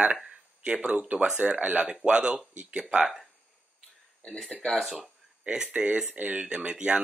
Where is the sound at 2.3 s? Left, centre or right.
Right.